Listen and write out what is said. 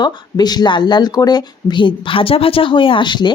বেশ লাল লাল করে ভাজা ভাজা হয়ে আসলে।